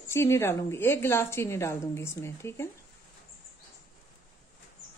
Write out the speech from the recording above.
चीनी डालूंगी, 1 गिलास चीनी डाल दूंगी इसमें, ठीक है।